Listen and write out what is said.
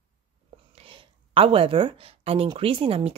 However, an increase in